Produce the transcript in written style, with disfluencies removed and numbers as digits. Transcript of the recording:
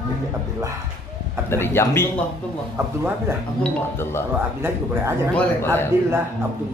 Abdullah. Dari Jambi. Abdullah. Abdullah Abdullah. Abdullah. Kalau Abdullah juga boleh aja kan? Boleh. Abdullah.